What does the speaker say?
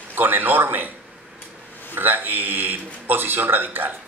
Con enorme y posición radical.